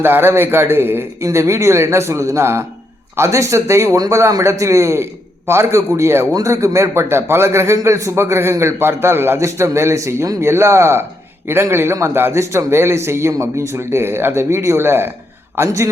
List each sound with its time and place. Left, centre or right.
0.0 s a man's voice: right